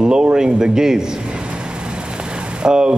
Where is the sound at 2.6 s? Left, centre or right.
Right.